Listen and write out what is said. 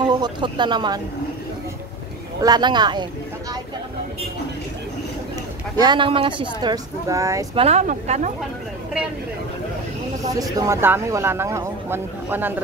Huhut-hut na naman. Wala na nga eh. Yan ang mga sisters ko, guys. Wala, magkano? 300. Sus, dumadami. Wala na nga oh. 100.